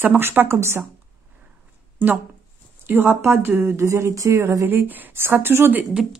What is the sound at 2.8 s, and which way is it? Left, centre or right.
Speech, right.